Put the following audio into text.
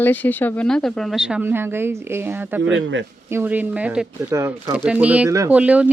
শেষ হবে না। তারপর আমরা সামনে আগাই, তারপর urine mat, urine mat, এটা নিয়ে কোলেও।